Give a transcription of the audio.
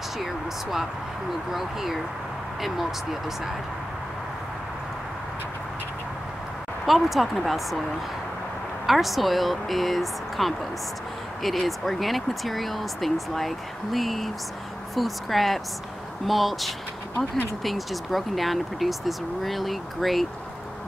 Next year we'll swap and we'll grow here and mulch the other side. While we're talking about soil, our soil is compost. It is organic materials, things like leaves, food scraps, mulch, all kinds of things just broken down to produce this really great